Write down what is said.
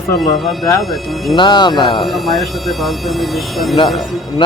না, না। মায়ের সাথে ফালতু না।